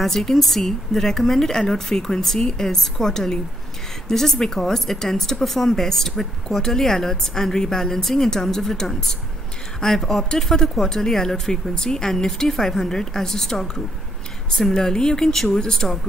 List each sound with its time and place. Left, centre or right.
0.0 s speech: centre